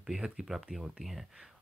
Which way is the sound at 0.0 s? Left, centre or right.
Centre.